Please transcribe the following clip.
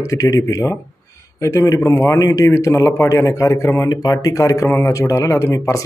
టీడీపీలో. అయితే మీరు ఇప్పుడు morning tea with Nallapati అనే కార్యక్రమాన్ని పార్టీ కార్యక్రమంగా చూడాలా, లేకపోతే మీ పర్సనల్?